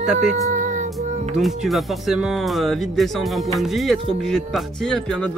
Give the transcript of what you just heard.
Taper. Donc tu vas forcément vite descendre un point de vie, être obligé de partir, et puis un autre.